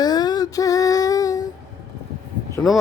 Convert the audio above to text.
শোনো।